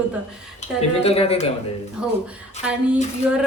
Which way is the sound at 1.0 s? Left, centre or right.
Centre.